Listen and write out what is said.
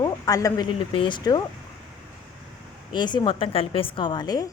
అల్లం వెల్లుల్లి పేస్టు వేసి మొత్తం కలిపేసుకోవాలి.